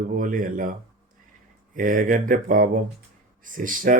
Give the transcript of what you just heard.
പോലെയല്ല. ഏകന്റെ പാപം ശിക്ഷാ.